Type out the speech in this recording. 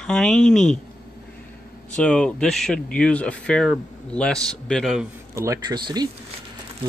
Tiny. So this should use a fair less bit of electricity.